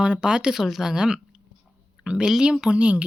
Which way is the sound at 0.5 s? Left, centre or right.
Centre.